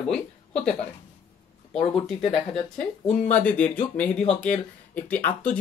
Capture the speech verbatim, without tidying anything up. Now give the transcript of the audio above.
বই হতে পারে। পরবর্তীতে দেখা যাচ্ছে উন্মাদে দেড় যুগ, মেহেদী হকের একটি আত্মজীবনী।